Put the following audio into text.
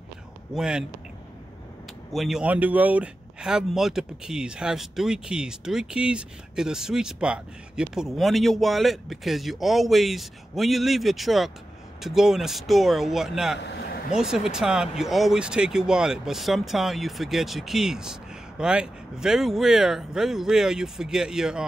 When you're on the road, have multiple keys. Have three keys. Three keys is a sweet spot. You put one in your wallet because you always, when you leave your truck to go in a store or whatnot, most of the time you always take your wallet, but sometimes you forget your keys, right? Very rare, very rare you forget your